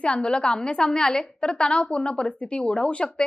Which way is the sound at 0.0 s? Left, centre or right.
Left.